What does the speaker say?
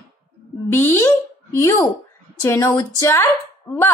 BU, જેનો ઉચ્ચાર બ.